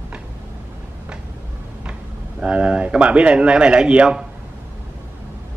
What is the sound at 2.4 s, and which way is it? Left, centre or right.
Speech, right.